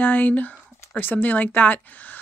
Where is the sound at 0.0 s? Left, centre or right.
Left.